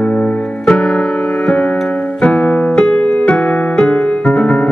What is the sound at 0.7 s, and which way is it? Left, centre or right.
Keyboard, centre.